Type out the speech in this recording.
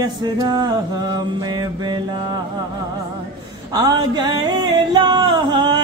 असरा में बेलाल आ गए।